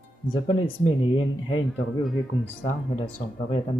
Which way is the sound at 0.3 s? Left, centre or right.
Centre.